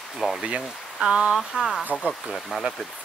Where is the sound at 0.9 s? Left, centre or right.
Right.